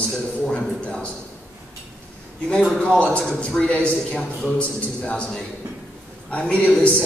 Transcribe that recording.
Instead of 400,000. You may recall it took them 3 days to count the votes in 2008. I immediately said